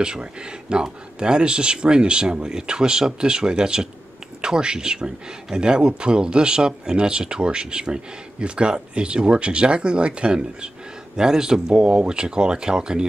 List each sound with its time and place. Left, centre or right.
0.0 s speech: centre